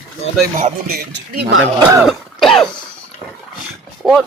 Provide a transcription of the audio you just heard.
মাথায় ভাত উঠে গেছে। মাথায় ভাত। ও।